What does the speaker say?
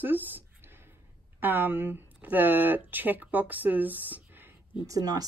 The check boxes, it's a nice